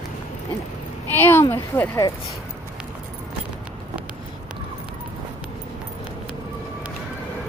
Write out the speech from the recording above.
And ow, my foot hurts.